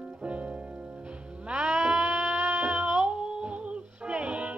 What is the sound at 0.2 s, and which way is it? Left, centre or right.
Music, right.